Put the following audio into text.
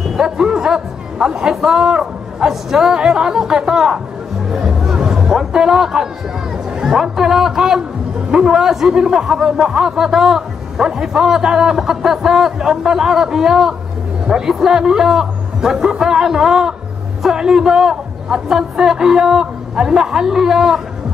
نتيجة الحصار الجائر على القطاع، وانطلاقا من واجب المحافظة والحفاظ على مقدسات الأمة العربية والإسلامية والدفاع عنها، تعلن التنسيقية المحلية.